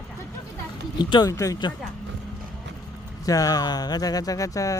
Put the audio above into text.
이쪽, 이쪽, 이쪽. 자, 가자, 가자, 가자.